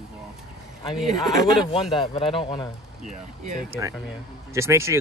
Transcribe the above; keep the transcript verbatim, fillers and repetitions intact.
I mean, I, I would have won that, but I don't want to Yeah. Yeah. Take it from you. Just make sure you.